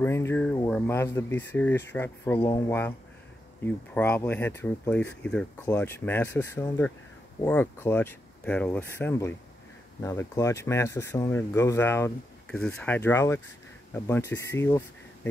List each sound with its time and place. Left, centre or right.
0.0 s speech: centre
2.4 s speech: centre
3.6 s speech: centre